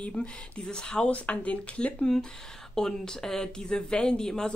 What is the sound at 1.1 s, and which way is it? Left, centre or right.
Speech, left.